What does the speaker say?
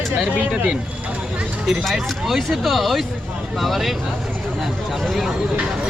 ভাইয়ের বিলটা দিন। 30। হইছে তো, হইছে বাবারে।